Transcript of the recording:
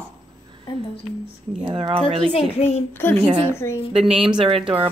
And those ones. Yeah, they're all really cute. Cookies and cream. Cookies and cream. The names are adorable.